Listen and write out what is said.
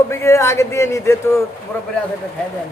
মুরব্বিকে আগে দিয়ে নি, যেহেতু মুরব্বীর আছে, একটা খাই দেন।